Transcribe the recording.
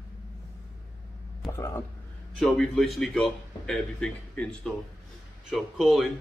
Back around. So we've literally got everything in store. So call in.